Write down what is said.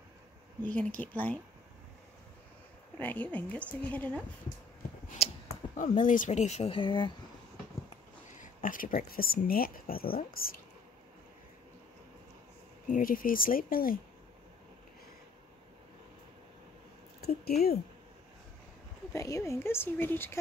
You going to keep playing? What about you, Angus? Have you had enough? Well, Millie's ready for her after breakfast nap by the looks. You ready for your sleep, Millie? Good girl. What about you, Angus? Are you ready to